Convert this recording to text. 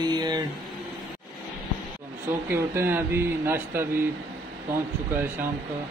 ये हम सो के उठे हैं अभी, नाश्ता भी पहुंच चुका है शाम का।